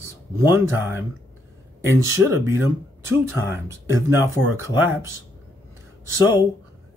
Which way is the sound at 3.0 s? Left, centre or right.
Centre.